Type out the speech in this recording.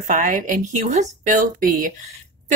5, and he was filthy.